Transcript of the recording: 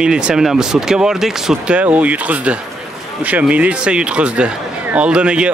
Militsiya bilan biz sudga bordik, sudda u yutqizdi. O'sha militsiya yutqizdi. Oldiniga.